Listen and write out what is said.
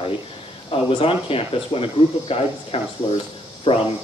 was on campus when a group of guidance counselors from